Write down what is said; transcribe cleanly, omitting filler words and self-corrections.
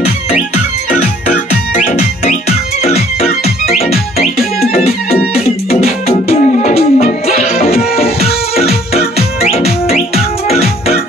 (no speech)